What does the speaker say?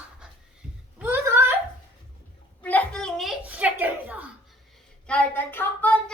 무술 레슬링이 시작됩니다. 자, 일단 첫 번째.